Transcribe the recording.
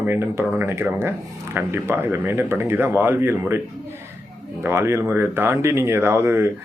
Maintain பண்ணணும்னு நினைக்கிறவங்க கண்டிப்பாக இதை மெயின்டைன் பண்ணுங்க. இதுதான் வாழ்வியல் முறை. இந்த வாழ்வியல் முறையை தாண்டி நீங்கள் ஏதாவது